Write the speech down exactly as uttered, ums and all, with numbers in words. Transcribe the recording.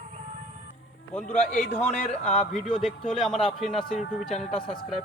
বন্ধুরা, এই ধরনের ভিডিও দেখতে হলে আমার আফরিন নার্সারি ইউটিউব চ্যানেলটা সাবস্ক্রাইব।